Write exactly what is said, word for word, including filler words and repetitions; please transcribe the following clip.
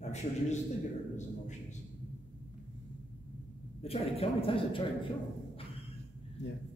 I'm sure Jesus did get hurt in his emotions. They tried to kill me times, they tried to kill him. Yeah.